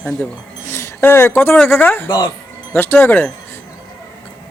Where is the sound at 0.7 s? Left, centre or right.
Left.